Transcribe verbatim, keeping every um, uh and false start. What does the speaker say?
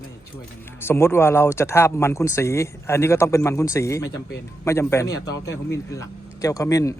ช่วยกันได้ สมมุติว่าเราจะทาบมันคุณสี อันนี้ก็ต้องเป็นมันคุณสี ไม่จำเป็น ไม่จำเป็น เนี่ยตอแก้วขมิ้นเป็นหลัก แก้วขมิ้น